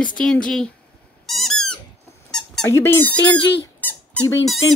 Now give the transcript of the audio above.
Stingy? Are you being stingy? You being stingy?